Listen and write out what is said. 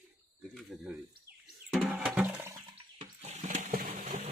দেখি।